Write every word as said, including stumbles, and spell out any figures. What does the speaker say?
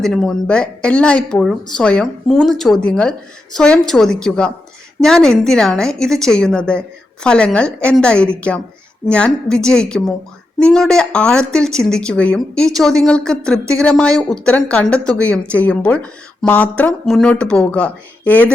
മുൻപ് എല്ലായ്പ്പോഴും സ്വയം മൂന്ന് ചോദ്യങ്ങൾ സ്വയം ചോദിക്കുക. ഞാൻ എന്തിനാണ് ഇത് ചെയ്യുന്നത്? ഫലങ്ങൾ എന്തായിരിക്കാം? ഞാൻ വിജയിക്കുമോ? നിങ്ങളുടെ ആഴത്തിൽ ചിന്തിക്കുകയും ഈ ചോദ്യങ്ങൾക്ക് തൃപ്തികരമായ ഉത്തരം കണ്ടെത്തുകയും ചെയ്യുമ്പോൾ മാത്രം മുന്നോട്ട് പോവുക. ഏത്.